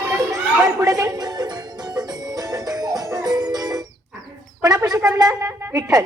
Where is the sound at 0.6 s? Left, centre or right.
Right.